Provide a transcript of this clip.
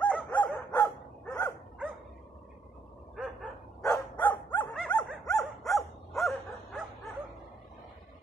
(no speech)